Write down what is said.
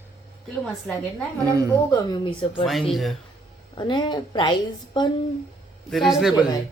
કેટલું મસ્ત લાગે ને? મને બહુ ગમ્યું મીશો પરથી. ફાઇન છે. અને પ્રાઇસ પણ સારું રિઝનેબલ. કહેવાય.